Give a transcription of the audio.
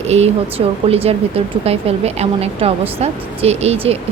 এই হচ্ছে ওর কলিজার ভেতর ঢুকাই ফেলবে এমন একটা অবস্থা। যে এই যে।